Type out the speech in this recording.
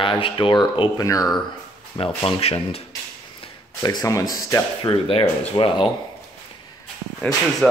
Garage door opener malfunctioned. Looks like someone stepped through there as well. This is